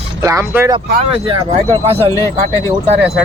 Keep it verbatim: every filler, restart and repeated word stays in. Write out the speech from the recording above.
એટલે આમ તો એને ફાવે છે, આમ આગળ પાછળ લે, કાંટેથી ઉતારે.